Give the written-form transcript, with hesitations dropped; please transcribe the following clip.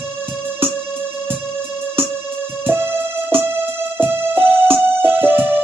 (no speech)